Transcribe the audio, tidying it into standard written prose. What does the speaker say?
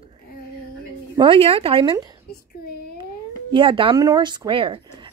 Well, yeah, diamond. Square. Yeah, diamond or square.